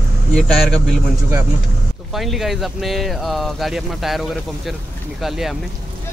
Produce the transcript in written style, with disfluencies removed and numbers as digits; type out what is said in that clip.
ये टायर का बिल बन चुका है अपना। तो फाइनली गाइज अपने गाड़ी अपना टायर वगैरह पंक्चर निकाल लिया हमने।